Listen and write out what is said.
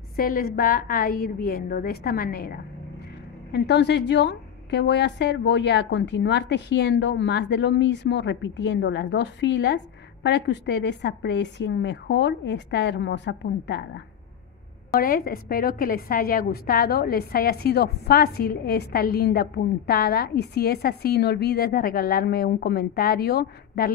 Se les va a ir viendo de esta manera. Entonces yo, ¿qué voy a hacer? Voy a continuar tejiendo más de lo mismo, repitiendo las dos filas para que ustedes aprecien mejor esta hermosa puntada. Espero que les haya gustado, les haya sido fácil esta linda puntada, y si es así, no olvides de regalarme un comentario, darle